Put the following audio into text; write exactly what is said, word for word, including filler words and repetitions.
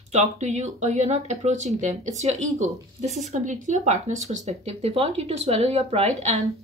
talk to you or you're not approaching them. It's your ego. This is completely your partner's perspective. They want you to swallow your pride and